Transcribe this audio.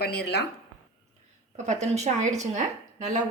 பண்ணிடலாம். இப்போ 10 நிமிஷம் ஆயிடுச்சுங்க. நல்லா.